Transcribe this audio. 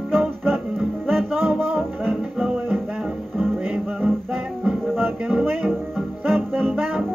Go strutting, let's all waltz and slow it down. Raven dance, the bucking wing, something about.